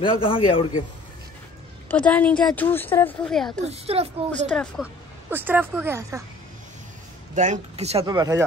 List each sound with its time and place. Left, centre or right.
0.0 s a man's voice: centre
1.9 s speech: centre
3.6 s speech: centre
4.5 s speech: centre
7.3 s speech: right